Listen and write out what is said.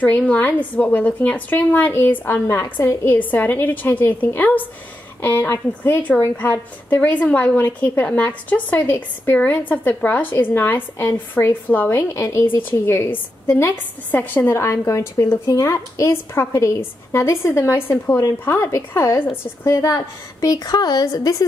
Streamline, this is what we're looking at. Streamline is on max, and it is, so I don't need to change anything else. And I can clear drawing pad. The reason why we want to keep it at max, just so the experience of the brush is nice and free flowing and easy to use. The next section that I'm going to be looking at is properties. Now this is the most important part because, let's just clear that, because this is